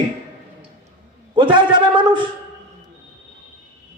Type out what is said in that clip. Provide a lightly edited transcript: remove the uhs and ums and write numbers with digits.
কোথায় যাবে মানুষ?